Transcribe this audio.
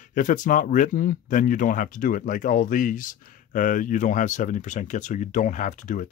If it's not written, then you don't have to do it. Like all these, you don't have 70% kit, so you don't have to do it.